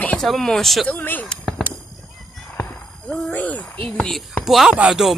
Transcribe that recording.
Tell them on shit. Zoom in. Zoom in. Boy, I'm about to do.